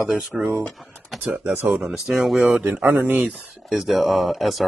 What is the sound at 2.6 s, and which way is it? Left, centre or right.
Speech, right.